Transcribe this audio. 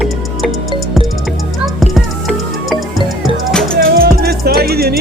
Hadi oğlum ne sağa gidiyor? Niye?